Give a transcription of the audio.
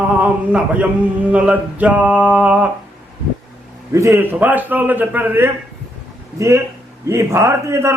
న భయం న లజ్జా. ఇది సుభాషితాల్లో చెప్పారు. ఇది ఈ భారతీయ.